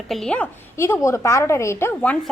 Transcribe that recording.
இருக்கு இல்லையா? இது ஒரு பேரோட ரேட்டு.